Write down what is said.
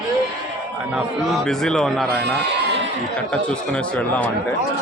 ఆయన ఫుల్ బిజీలో ఉన్నారు. ఆయన ఈ కట్ట చూసుకునేసి వెళ్దామంటే.